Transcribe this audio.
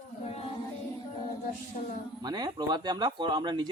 মানে প্রভাতে আমরা নিজে।